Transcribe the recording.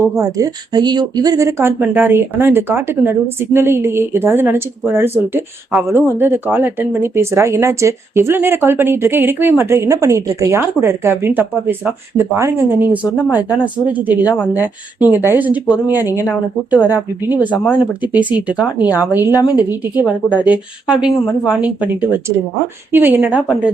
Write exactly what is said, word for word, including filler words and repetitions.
போகாது. ஐயோ இவர் வேற கால் பண்றாரே, ஆனா இந்த காட்டுக்கு நடுவுல சிக்னலே இல்லையே, ஏதாவது நினைச்சுக்க போறாரு சொல்லிட்டு அவளும் வந்து அந்த கால் அட்டன் பண்ணி பேசுறா. என்னாச்சு, எவ்வளவு நேரம் கால் பண்ணிட்டு இருக்க, எடுக்கவே மாட்டேன், என்ன பண்ணிட்டு இருக்க, யார் கூட இருக்க அப்படின்னு தப்பா பேசுறான். இந்த பாருங்க, நீங்க சொன்ன மாதிரி தான் நான் சூரஜ் தேடி தான் வந்தேன், நீங்க தயவு செஞ்சு பொறுமையா இருங்க, நான் அவனை கூப்பிட்டு வரேன் அப்படி இப்படின்னு இவ சமாதானப்படுத்தி பேசிட்டு இருக்கான். நீ அவன் இல்லாம இந்த வீட்டுக்கே வரக்கூடாது அப்படிங்கிற மாதிரி வார்னிங் பண்ணிட்டு வச்சிருவான். இவ என்னடா பண்றது?